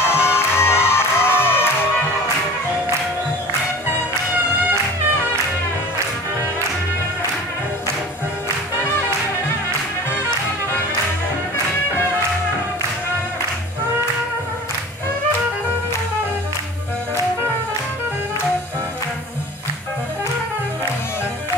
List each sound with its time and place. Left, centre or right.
0.0 s music: left